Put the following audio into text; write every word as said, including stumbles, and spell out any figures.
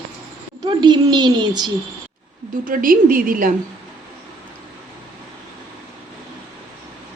দুটো ডিম নিয়ে নিয়েছি, দুটো ডিম দিয়ে দিলাম।